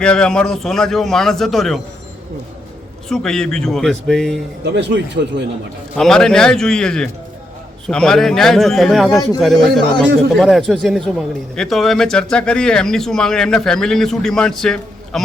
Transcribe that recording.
હવે અમારો તો સોના જેવો માણસ જતો રહ્યો, શું કહીએ બીજું હવે? મુકેશભાઈ, તમે શું ઈચ્છો છો એના માટે? અમારે ન્યાય જોઈએ છે. શું અમારે ન્યાય જોઈએ છે. તમે આગળ શું કાર્યવાહી કરવા માંગો છો? તમારા એસોસિએશનની શું માંગણી છે? એ તો હવે અમે ચર્ચા કરીએ, એમની શું માંગણી, એમના ફેમિલીની શું ડિમાન્ડ છે.